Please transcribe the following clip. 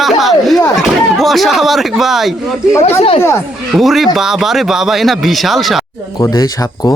বসা বারেক ভাই। ওরে বাবা রে বাবা, এ না বিশাল সাপ। কোধে সাপ কো।